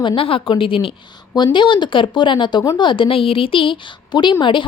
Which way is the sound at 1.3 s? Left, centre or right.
Left.